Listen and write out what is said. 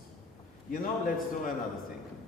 You know, let's do another thing.